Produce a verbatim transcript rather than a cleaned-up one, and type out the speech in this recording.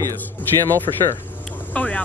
G M O for sure. Oh yeah.